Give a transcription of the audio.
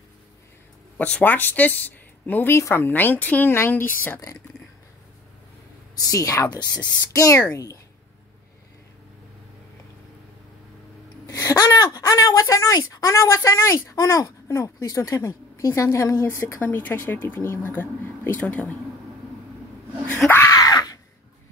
Let's watch this movie from 1997. See how this is scary. Oh no! Oh no, what's that noise? Oh no, what's that noise? Oh no! Oh no, please don't tell me. Please don't tell me it's the Columbia TriStar DVD logo. Please don't tell me. Ah!